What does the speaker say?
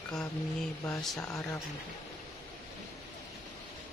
Kami bahasa Aram.